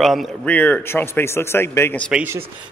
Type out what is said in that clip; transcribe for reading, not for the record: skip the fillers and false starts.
Rear trunk space looks like, big and spacious.